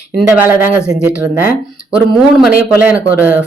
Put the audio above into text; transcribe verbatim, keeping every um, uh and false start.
இந்த வேலை தாங்க செஞ்சுட்டு இருந்தேன். ஒரு மூணு மணியை போல் எனக்கு ஒரு.